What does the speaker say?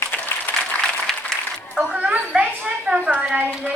Okulumuz 5 sınıf öğrencileri.